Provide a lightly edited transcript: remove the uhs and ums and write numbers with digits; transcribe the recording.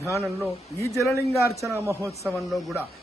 విధానంలో ఈ జలలింగార్చన మహోత్సవంలో కూడా